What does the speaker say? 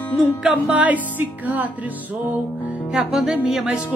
Nunca mais cicatrizou. É a pandemia, mas